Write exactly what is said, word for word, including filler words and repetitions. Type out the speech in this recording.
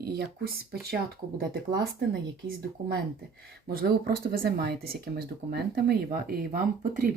Якусь печатку будете класти на якісь документи. Можливо, просто ви займаєтесь якимись документами і вам потрібно.